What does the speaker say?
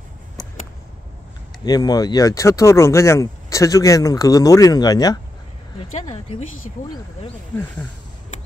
얘 뭐, 야, 첫 홀은 그냥 쳐주게 하는 그거 노리는 거 아니야? 넓잖아. 150 보기보다 넓어.